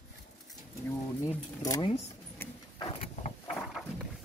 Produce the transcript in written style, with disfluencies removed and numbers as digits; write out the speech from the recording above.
You need drawings.